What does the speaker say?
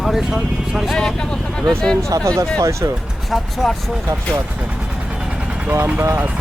7.5। রসুন 7600। 700, 800। 700, 800। তো আমরা।